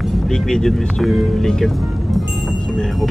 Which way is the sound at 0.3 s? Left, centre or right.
Centre.